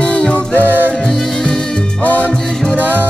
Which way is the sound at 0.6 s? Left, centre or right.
Right.